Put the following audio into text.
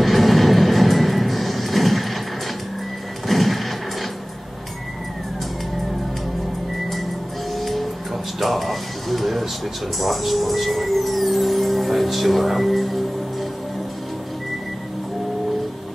God, it's dark. It really is. Need to turn the brightness up on or something. Can't even see where I am.